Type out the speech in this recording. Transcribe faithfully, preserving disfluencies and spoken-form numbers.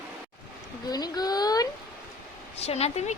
গুনগুন সোনা, তুমি।